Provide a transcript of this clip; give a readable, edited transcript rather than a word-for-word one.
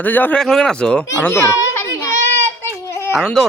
যাও, সব এক লগে নাচো, আনন্দ করো, আনন্দ।